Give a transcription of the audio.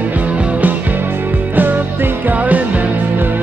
Don't think I remember.